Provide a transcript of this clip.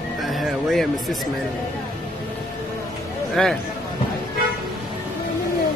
Ɛhɛn, wei yɛ Mrs. Mary.